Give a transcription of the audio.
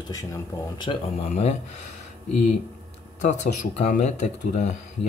To się nam połączy. O, mamy. I to, co szukamy, te, które